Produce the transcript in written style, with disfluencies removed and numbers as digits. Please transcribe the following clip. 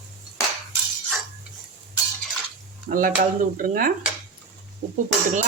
நல்லா கலந்து விட்ருங்க. உப்பு போட்டுக்கலாம்.